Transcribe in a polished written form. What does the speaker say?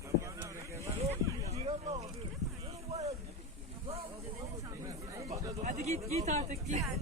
Hadi git git artık git.